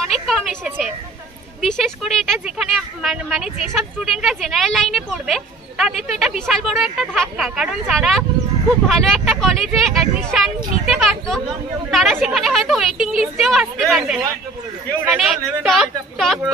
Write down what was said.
অনেক কম এসেছে। বিশেষ করে এটা যেখানে মানে যেসব স্টুডেন্টরা জেনারেল লাইনে পড়বে তাদের তো এটা বিশাল বড় একটা ধাক্কা, কারণ যারা খুব ভালো একটা কলেজে অ্যাডমিশন নিতে পারতো তারা সেখানে হয়তো ওয়েটিং লিস্টেও আসতে পারবে না। মানে টপ টপ।